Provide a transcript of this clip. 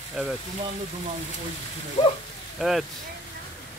Evet. Dumanlı dumanlı o içine. Evet.